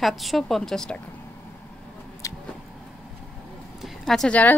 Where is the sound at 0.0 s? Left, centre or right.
Centre.